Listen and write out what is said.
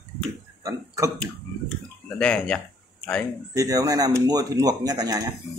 Cắn khực. Nó đè nhỉ. Đấy. Thịt hôm nay là mình mua thịt luộc nha cả nhà nhé.